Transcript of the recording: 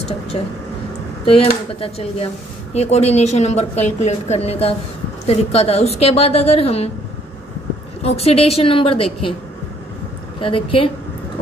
Structure. तो ये हमें पता चल गया, ये coordination number calculate करने का तरीका था। उसके बाद अगर हम ऑक्सीडेशन नंबर देखें, क्या देखें?